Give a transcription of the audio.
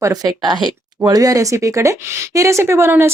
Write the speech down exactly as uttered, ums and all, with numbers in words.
Perfect आहे. वळूया रेसिपीकडे. ही recipe बनवण्यासाठी.